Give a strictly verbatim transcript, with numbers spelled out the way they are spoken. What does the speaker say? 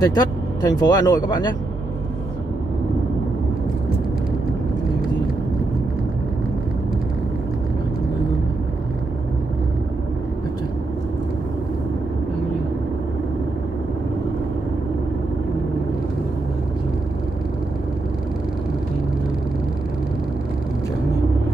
Thạch Thất, thành phố Hà Nội các bạn nhé.